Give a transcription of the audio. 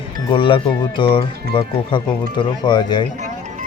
গোল্লা কবুতর বা কোখা কবুতরও পাওয়া যায়।